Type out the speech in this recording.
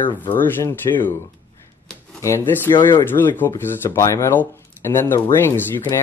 Version 2. And this yo-yo is really cool because it's a bimetal. And then the rings, you can